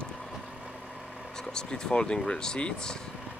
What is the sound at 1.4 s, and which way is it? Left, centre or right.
Speech, centre.